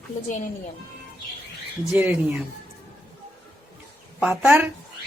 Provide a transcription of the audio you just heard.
Geranium. Geranium পাতার।